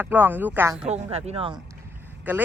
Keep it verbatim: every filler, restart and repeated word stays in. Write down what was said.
นักร้องอยู่กลางทุ่งค่ะพี่น้อง ก็เลย